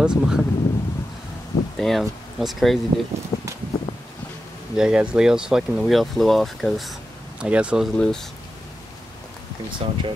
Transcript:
That's mine. Damn, that's crazy, dude. Yeah, guys, Leo's fucking wheel flew off because I guess it was loose. Soundtrack.